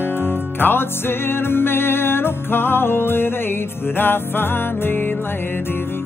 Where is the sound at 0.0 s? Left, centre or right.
Left.